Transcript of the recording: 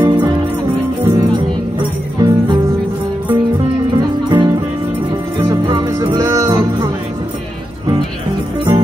There's a promise of love coming.